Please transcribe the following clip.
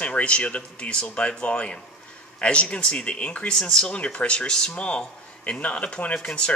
Ratio to diesel by volume. As you can see, the increase in cylinder pressure is small and not a point of concern.